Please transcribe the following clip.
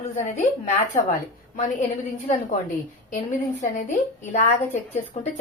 Loose అనేది match అవ్వాలి. మనం 8 ఇంచులు అనుకోండి, 8 ఇంచులు అనేది ఇలాగ చెక్ చేసుకుంటే.